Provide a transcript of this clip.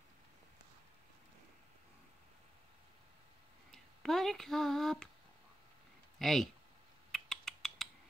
Buttercup. Hey.